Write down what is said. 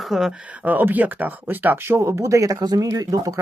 Об'єктах. Ось так, що буде, я так розумію, до.